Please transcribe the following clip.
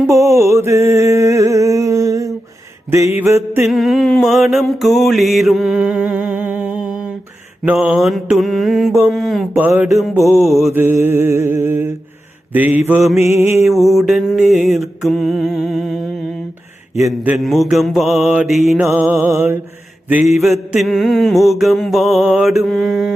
போது தெய்வத்தின் மனம் குளிரும். நான் துன்பம் படும்போது தெய்வமே உடன் நிற்கும். எந்தன் முகம் வாடினால் தெய்வத்தின் முகம் வாடும்.